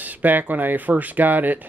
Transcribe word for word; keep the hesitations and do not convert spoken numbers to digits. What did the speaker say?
Back when I first got it.